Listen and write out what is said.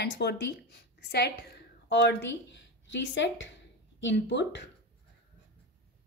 Stands for the set or the reset input.